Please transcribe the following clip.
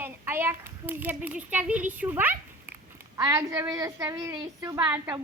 A jak żeby zostawili suba? A jak żeby zostawili suba, to